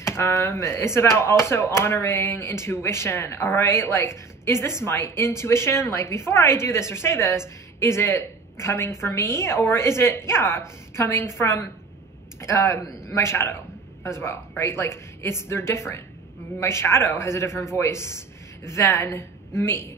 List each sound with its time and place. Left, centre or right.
0.0 s a woman's voice: left